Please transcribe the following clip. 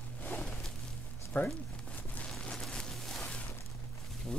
Spring?